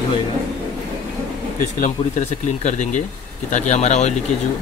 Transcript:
होएगा। तो इसके लिए हम पूरी तरह से क्लीन कर देंगे कि ताकि हमारा ऑयल लीकेज।